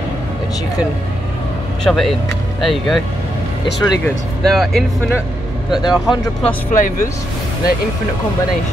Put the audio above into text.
Which you can shove it in. There you go. It's really good. There are infinite, but there are 100 plus flavours. And they're infinite combinations.